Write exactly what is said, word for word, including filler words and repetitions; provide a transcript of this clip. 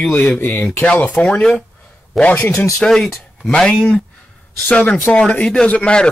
You live in California, Washington State, Maine, Southern Florida, it doesn't matter.